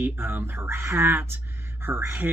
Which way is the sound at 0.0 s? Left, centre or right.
Right.